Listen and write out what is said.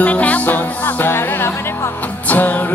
สดใส เธอ